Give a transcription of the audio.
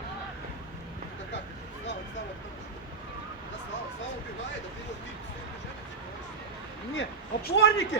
Да как это? Слава, Слава, да Слава, Слава убегает, а ты его своим движением закрываешь. Ні, опорники!